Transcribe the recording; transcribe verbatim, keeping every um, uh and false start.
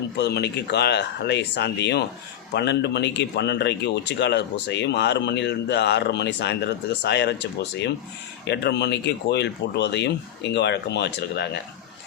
முப்பது மணிக்கு காலை சாந்தியும், பன்னெண்டு மணிக்கு பன்னெண்டரைக்கு உச்சிக்கால பூசையும், ஆறு மணிலேருந்து ஆறரை மணி சாயந்தரத்துக்கு சாயரட்ச பூசையும், எட்டரை மணிக்கு கோயில் பூட்டுவதையும் இங்கே வழக்கமாக வச்சுருக்குறாங்க.